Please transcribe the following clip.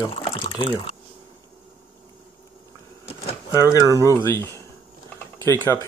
To continue. Now we're going to remove the K-cup.